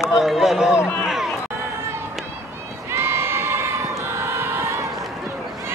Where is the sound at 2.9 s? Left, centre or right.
Right.